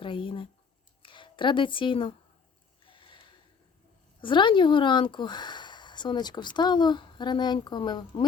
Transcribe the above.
України. Традиційно. З раннього ранку сонечко встало раненько. Ми